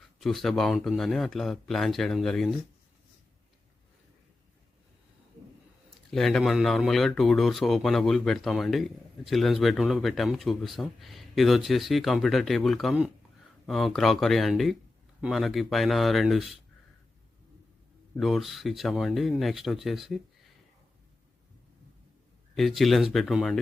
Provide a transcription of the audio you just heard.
చూస్తే బాగుంటుందని అట్లా ప్లాన్ చేయడం జరిగింది. లేదంటే మనం నార్మల్గా 2 డోర్స్ ఓపెనబుల్ పెడతామండి. చిల్డ్రన్స్ బెడ్రూమ్లో పెట్టాము, చూపిస్తాం. ఇది వచ్చేసి computer table come crockery అండి. మనకి పైన 2 డోర్స్ ఇచ్చామండి. నెక్స్ట్ వచ్చేసి ఇది చిల్డ్రన్స్ బెడ్రూమ్ అండి.